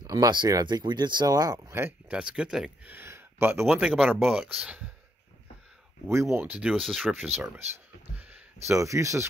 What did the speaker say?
I'm not saying I think we did sell out. Hey, that's a good thing. But the one thing about our books, we want to do a subscription service. So if you